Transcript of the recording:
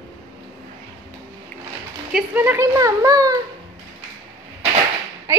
Kiss mo na kay Mama. Ay,